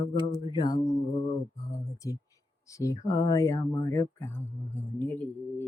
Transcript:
গৌরাঙ্গ ভজে সে হয় আমার প্রাণ রে।